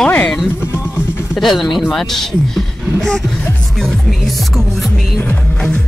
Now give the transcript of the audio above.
Corn. That doesn't mean much. Excuse me, excuse me.